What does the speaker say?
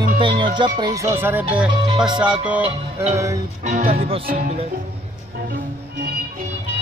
L'impegno già preso sarebbe passato il più tardi possibile.